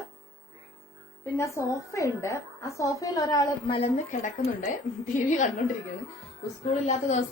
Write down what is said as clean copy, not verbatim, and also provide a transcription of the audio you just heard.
പിന്നെ സോഫയുണ്ട്. ആ സോഫയിൽ ഒരാൾ മലന്ന് കിടക്കുന്നുണ്ട്, TV കണ്ടോണ്ടിരിക്കുകയാണ്. സ്കൂളില്ലാത്ത ദിവസം.